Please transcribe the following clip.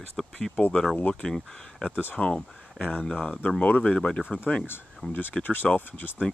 The people that are looking at this home, and they're motivated by different things. And just get yourself and just think.